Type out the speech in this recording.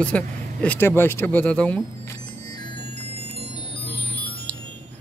Step by step बताता हूँ मैं।